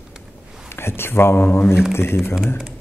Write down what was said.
Retval é um nome terrível, né?